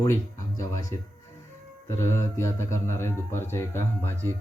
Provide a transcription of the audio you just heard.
पोळी आमच्या भाषेत. तर ती आता करणार आहे दुपारच्या एका भाजी.